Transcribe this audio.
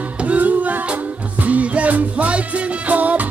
Ooh, I see them fighting for.